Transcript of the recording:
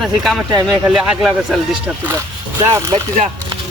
কামের টাইমে খালি আগলা বেসাল ডিস্টার্ব। যা বাইতে যা।